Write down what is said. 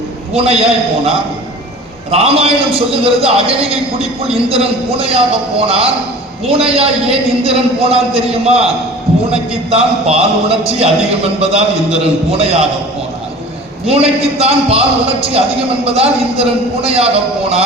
பூனையாய் போனான். ராமாயணம் சொல்லுகிறது, அகலிகை குடிக்குள் இந்திரன் பூனையாக போனான். பூனையாய் ஏன் இந்திரன் போனான் தெரியுமா? பூனைக்குத்தான் பால் உணர்ச்சி அதிகம் என்பதால் இந்திரன் பூனையாக போனான். பூனைக்குத்தான் பால் உணர்ச்சி அதிகம் என்பதால் இந்திரன் பூனையாக போனான்.